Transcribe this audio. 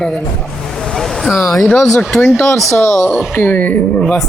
ఈరోజు ట్విన్ టవర్స్కి.